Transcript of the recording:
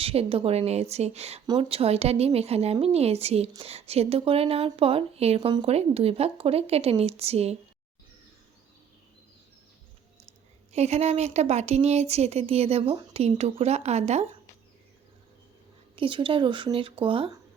সেদ্ধ করে নিয়েছি। মোট 6টা ডিম এখানে আমি নিয়েছি। সেদ্ধ করে নেওয়ার পর এরকম করে দুই ভাগ করে কেটে নিচ্ছি। এখানে আমি একটা বাটি নিয়েছি, এতে দিয়ে দেব 3 টুকরা আদা, কিছুটা রসুনের কোয়া।